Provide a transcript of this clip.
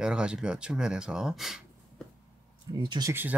여러 가지 측면에서 이 주식시장.